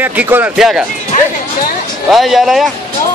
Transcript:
Aquí con Arteaga. ¿Va allá, allá?